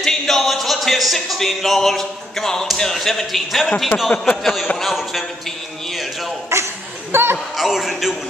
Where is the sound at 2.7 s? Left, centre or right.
Centre.